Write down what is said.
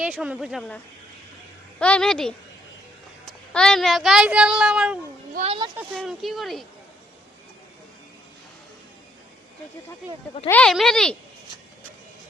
এই সময় বুঝলাম না। ওই মেহেদি, ওই গাইস, আল্লাহ, আমার ভয় লাগতেছে, এখন কি করি? কেউ থাকলে একটা কথা। এই মেহেদি।